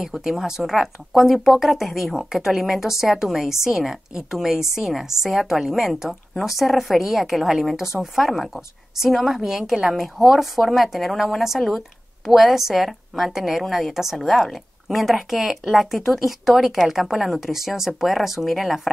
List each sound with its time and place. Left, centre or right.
0.0 s a woman's voice: centre